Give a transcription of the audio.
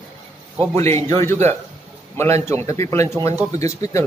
Kau boleh enjoy juga melancong, tapi pelancongan kau pergi hospital.